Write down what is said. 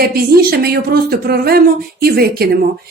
Пізніше ми його просто прорвемо і викинемо.